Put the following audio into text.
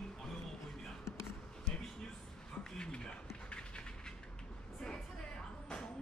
어려워 보입니다. MBC 뉴스 박주인입니다. 세계 최대 아동.